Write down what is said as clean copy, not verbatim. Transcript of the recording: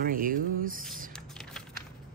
To use.